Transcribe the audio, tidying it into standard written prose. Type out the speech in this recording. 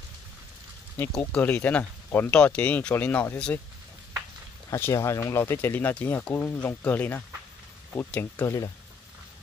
Như cú cơ lì thế này, còn cho chỉ cho lên nọ thế chứ. Hay chỉ hay dùng lâu thế chỉ lên nó chỉ là cú dùng cơ lì nè, cú chẳng cơ lì là.